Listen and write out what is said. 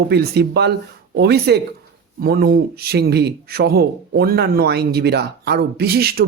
কপিল সিব্বল, অভিষেক মনু সিংভি সহ অন্যান্য আইনজীবীরা। আরও বিশিষ্ট।